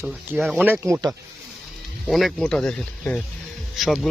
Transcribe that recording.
কি আর অনেক মোটা, অনেক মোটা দেখেন। হ্যাঁ, সবগুলো।